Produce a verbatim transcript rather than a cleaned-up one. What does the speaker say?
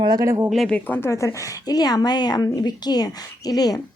ಒಳಗಡೆ ಹೋಗಲೇಬೇಕು ಅಂತ ಹೇಳ್ತಾರೆ. ಇಲ್ಲಿ ಅಮಯ್ ವಿಕ್ಕಿ ಇಲ್ಲಿ.